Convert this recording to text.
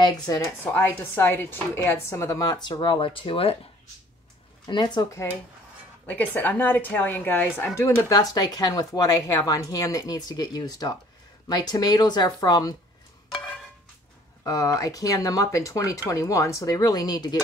Eggs in it, so I decided to add some of the mozzarella to it. And that's okay. Like I said, I'm not Italian, guys. I'm doing the best I can with what I have on hand that needs to get used up. My tomatoes are from, I canned them up in 2021, so they really need to get